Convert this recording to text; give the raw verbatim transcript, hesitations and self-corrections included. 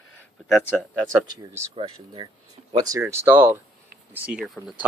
But that's a, that's up to your discretion there. Once they're installed, you see here from the top.